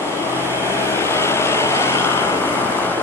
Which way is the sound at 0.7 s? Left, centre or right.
Left.